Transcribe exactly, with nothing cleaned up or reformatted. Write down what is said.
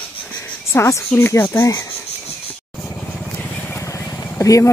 सांस फूल जाता है। अब ये।